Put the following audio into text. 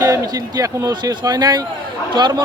মিছিলটি এখনও শেষ হয় নাই।